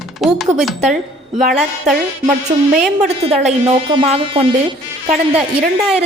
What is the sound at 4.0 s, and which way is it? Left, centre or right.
Speech, right.